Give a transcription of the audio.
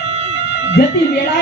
જતી વેળાએ.